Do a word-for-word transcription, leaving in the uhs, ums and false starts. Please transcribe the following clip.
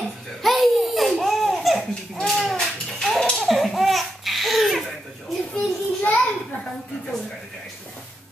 Hey! Dat vindt hij leuk.